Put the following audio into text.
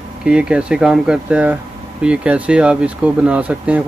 कि ये कैसे काम करता है, तो ये कैसे आप इसको बना सकते हैं।